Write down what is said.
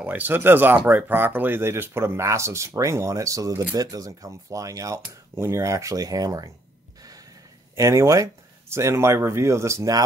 Way. So it does operate properly. They just put a massive spring on it so that the bit doesn't come flying out when you're actually hammering. Anyway, it's the end of my review of this